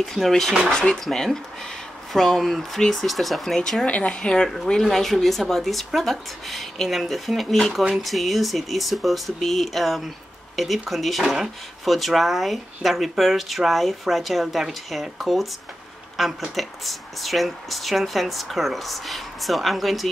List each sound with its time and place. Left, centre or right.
0.0 s speech: centre
3.5 s speech: centre
3.8 s speech: left; by 20.1 s centre